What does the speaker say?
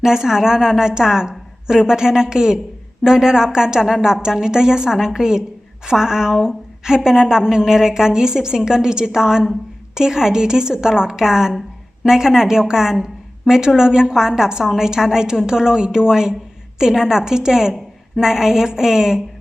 ในสหราชอาณาจักร หรือประเทศอังกฤษ โดยได้รับการจัดอันดับจากนิตยสารอังกฤษ Far Out ให้เป็นอันดับหนึ่งในรายการ 20 ซิงเกิลดิจิตอลที่ขายดีที่สุดตลอดกาล ในขณะเดียวกัน Made to Love ยังคว้าอันดับ 2 ในชาร์ตไอจูนทั่วโลกอีกด้วย ติดอันดับที่ 7 ใน IFA.